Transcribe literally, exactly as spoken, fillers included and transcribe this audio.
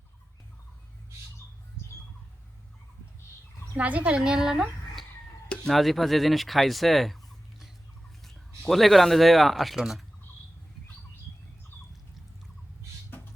নাজিফারে নিয়ে আনলা না? নাজিফা যে জিনিস খাইছে কোলে করে আনতে যাই আসলো না।